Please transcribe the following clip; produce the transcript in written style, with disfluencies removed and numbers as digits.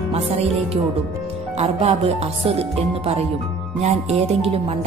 മസറയിലേക്കോടും. അർബാബ് അസ്വദ് എന്ന് പറയും. ഞാൻ ഏതെങ്കിലും.